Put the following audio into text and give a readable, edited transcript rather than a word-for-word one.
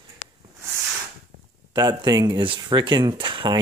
That thing is freaking tiny.